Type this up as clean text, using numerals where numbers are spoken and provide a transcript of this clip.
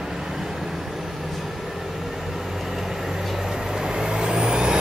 (no speech)